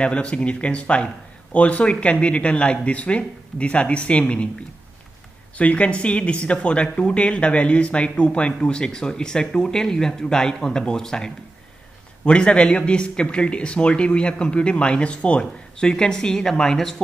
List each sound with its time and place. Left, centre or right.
0.0 s speech: left
5.6 s speech: left; by 16.9 s centre